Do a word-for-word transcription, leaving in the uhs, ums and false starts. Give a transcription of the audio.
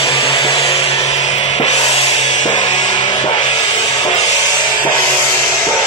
(no speech)